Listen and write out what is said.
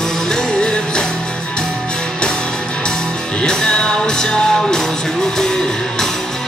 Lips. And I wish I was your beer.